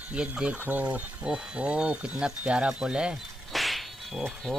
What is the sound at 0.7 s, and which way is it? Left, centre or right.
Speech, right.